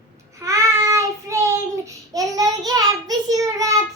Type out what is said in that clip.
Hi friend, ಎಲ್ಲರಿಗೆ happy Shivaratri.